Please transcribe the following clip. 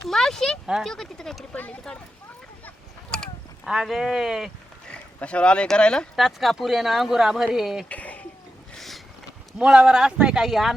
मावशी. हा? ते का तिथं काहीतरी पडले, ते काढ. अगे. कशावर आलंय करायला? टचका पुरे ना अंगुरा भरे, मुळावर असतंय काही.